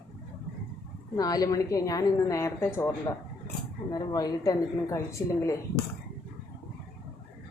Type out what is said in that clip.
4 മണിക്ക് ഞാനിന്ന് നേരത്തെ ചോറുണ്ട. അന്നേരം വൈകിട്ട് എന്തെങ്കിലും കഴിച്ചില്ലെങ്കിലേ.